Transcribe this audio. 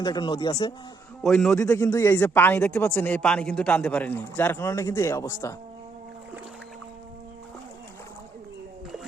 একটা নদী আছে, ওই নদীতে কিন্তু এই যে পানি দেখতে পাচ্ছেন, এই পানি কিন্তু টানতে পারেনি, যার কারণে কিন্তু এই অবস্থা।